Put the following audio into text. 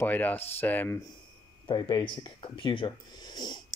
that very basic computer.